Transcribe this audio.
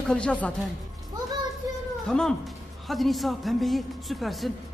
Yakalayacağız zaten. Baba atıyorum. Tamam. Hadi Nisa pembeyi süpersin.